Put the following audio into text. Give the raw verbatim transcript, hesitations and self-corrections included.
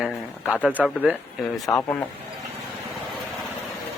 காத்தால் சாப்பிட்டது, சாப்பிட்ணும்.